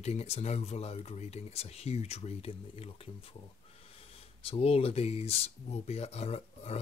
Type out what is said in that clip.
It's an overload reading, it's a huge reading that you're looking for. So all of these will be are